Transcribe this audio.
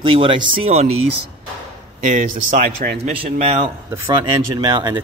What I see on these is the side transmission mount, the front engine mount, and the